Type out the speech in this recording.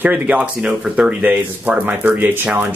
Carried the Galaxy Note for 30 days as part of my 30-day challenge.